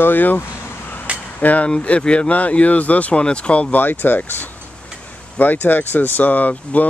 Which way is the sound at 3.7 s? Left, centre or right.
Left.